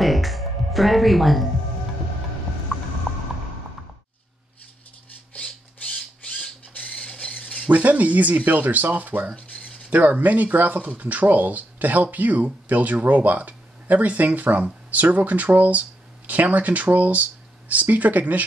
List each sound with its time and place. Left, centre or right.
0.0 s music: centre
5.3 s a sound: centre
6.8 s squawk: left
7.7 s speech: right